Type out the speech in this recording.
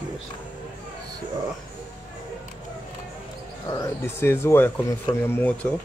So, alright, this is the wire coming from your motor.